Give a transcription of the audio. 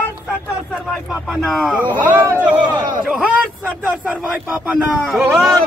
Sardar Sarvai Papanna, Johar Sardar Sarvai Papanna.